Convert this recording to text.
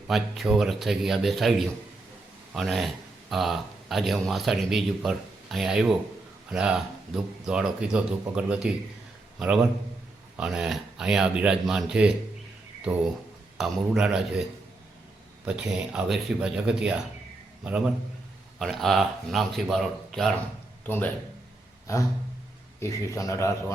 5-6 વર્ષ થઈ ગયા બેસાડ્યું. અને આ આજે હું આષાઢી બીજ ઉપર અહીંયા આવ્યો અને આ ધૂપ દ્વાડો કીધો, ધૂપ અગરબત્તી, બરાબર. અને અહીંયા બિરાજમાન છે તો આ મુરુડાડા છે, પછી આ વેરસીબા જગતિયા, બરાબર. અને આ નામસી બારોટ ચારણ તુંબેલ, હા, ઈસવીસન 1800.